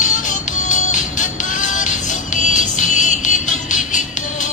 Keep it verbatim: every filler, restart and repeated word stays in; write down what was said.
At parang sumisikip ang bibig ko.